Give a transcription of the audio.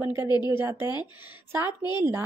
बनकर रेडी हो जाता है। साथ में।